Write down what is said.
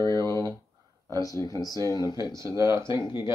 As you can see in the picture there, I think you get.